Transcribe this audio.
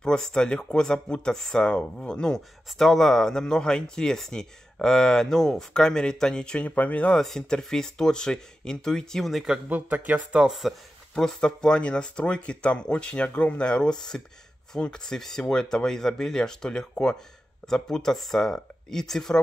Просто легко запутаться. Ну, стало намного интересней. Ну, в камере-то ничего не поменялось, интерфейс тот же, интуитивный как был, так и остался. Просто в плане настройки там очень огромная россыпь функций всего этого изобилия, что легко запутаться. И цифровой.